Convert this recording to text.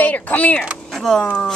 Vader, come here.